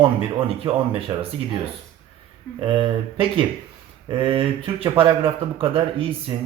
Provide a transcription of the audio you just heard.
11, 12, 15 arası gidiyorsun. Peki, Türkçe paragrafta bu kadar iyisin.